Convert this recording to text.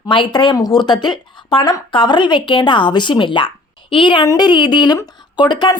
മൈത്രേയ മുഹൂർത്തത്തിൽ പണം കവറിൽ വെക്കേണ്ട ആവശ്യമില്ല. ഈ രണ്ട് രീതിയിലും കൊടുക്കാൻ.